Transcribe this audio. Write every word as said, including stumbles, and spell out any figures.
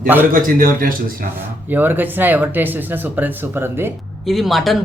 ఎవరికి వచ్చింది, ఎవరు టేస్ట్ చూసినారా? ఎవరికి వచ్చినా, ఎవరి టేస్ట్ చూసినా సూపర్ అయితే సూపర్ ఉంది. ఇది మటన్.